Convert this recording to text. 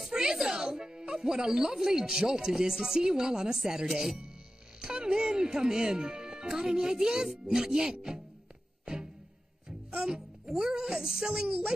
Frizzle! Oh, what a lovely jolt it is to see you all on a Saturday. Come in, come in. Got any ideas? Not yet. We're selling light.